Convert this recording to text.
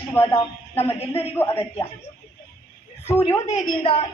ಆಶೀರ್ವಾದ ನಮಗೆಲ್ಲರಿಗೂ ಅಗತ್ಯ. ಸೂರ್ಯೋದಯದಿಂದ.